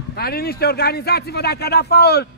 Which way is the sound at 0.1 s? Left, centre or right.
Left.